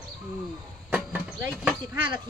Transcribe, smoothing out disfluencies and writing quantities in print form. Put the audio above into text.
เหลืออีก25 นาที